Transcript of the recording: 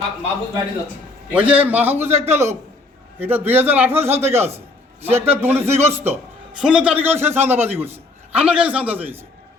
মাহফুজ বাইরে যাচ্ছে। ওই যে মাহফুজ একটা লোক, এটা 2018 সাল থেকে আছে, সে একটা দুর্নীতিগ্রস্ত। 16 তারিখেও সে চাঁদাবাজি করছে, আমার কাছে চাঁদা চাইছে।